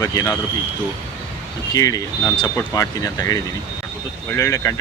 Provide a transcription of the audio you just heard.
ಬಗ್ಗೆ ಏನಾದರೂ ಇತ್ತು ಕೇಳಿ, ನಾನು ಸಪೋರ್ಟ್ ಮಾಡ್ತೀನಿ ಅಂತ ಹೇಳಿದ್ದೀನಿ. ಒಳ್ಳೊಳ್ಳೆ ಕಂಟೆಂಟ್.